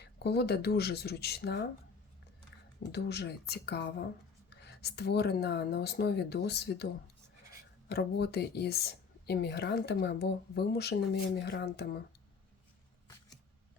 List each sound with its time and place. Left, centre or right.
0.0 s speech: left
2.9 s speech: left
7.9 s speech: left